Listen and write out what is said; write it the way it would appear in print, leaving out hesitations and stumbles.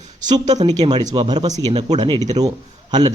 ಸೂಕ್ತ ತನಿಖೆ ಮಾಡಿಸುವ ಭರವಸೆಯನ್ನು ಕೂಡ ನೀಡಿದರು. ಅಲ್ಲದೆ.